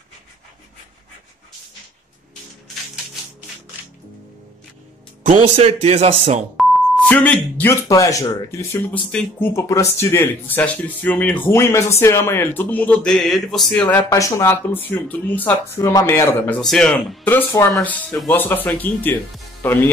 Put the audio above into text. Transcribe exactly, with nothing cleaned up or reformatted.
Com certeza ação. Filme Guilty Pleasure, aquele filme que você tem culpa por assistir ele, que você acha aquele filme ruim, mas você ama ele. Todo mundo odeia ele, você é apaixonado pelo filme. Todo mundo sabe que o filme é uma merda, mas você ama. Transformers, eu gosto da franquia inteira. Pra mim.